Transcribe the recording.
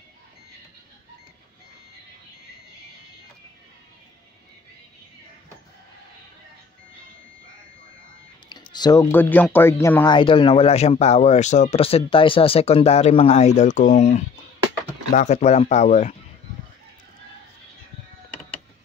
So good yung cord niya mga idol na wala siyang power. So proceed tayo sa secondary mga idol kung bakit walang power.